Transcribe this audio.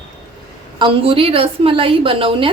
अंगुरी रसमलाई बनवण्यासाठी.